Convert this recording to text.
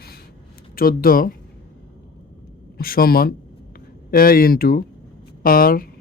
14 সমান এ ইন্টু আর।